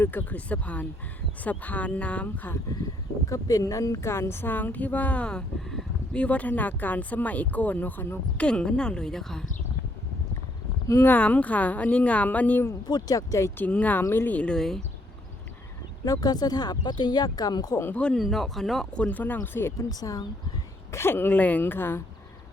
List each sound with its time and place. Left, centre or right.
0.0 s speech: left
3.2 s speech: left
8.4 s a woman's voice: centre
10.8 s speech: left
11.1 s speech: centre
12.9 s speech: left
13.6 s speech: centre
14.0 s a woman's voice: left; by 14.8 s centre
16.0 s speech: left
17.9 s speech: centre
18.9 s speech: centre
19.9 s speech: left
20.9 s speech: left